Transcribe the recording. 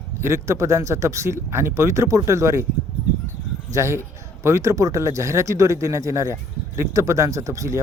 रिक्त पदांचा तपशील आणि पवित्र पोर्टलद्वारे पवित्र पोर्टलला जाहिरातीद्वारे देण्यात येणाऱ्या रिक्त पदांचा तपशील.